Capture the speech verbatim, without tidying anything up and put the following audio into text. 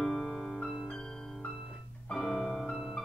(no speech)